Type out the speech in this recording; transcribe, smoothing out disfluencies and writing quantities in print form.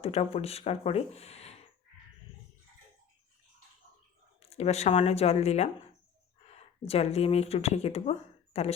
কতটাও পরিষ্কার করে। এবার সামান্য জল দিলাম, জল দিয়ে আমি একটু ঢেকে দেবো, তাহলে।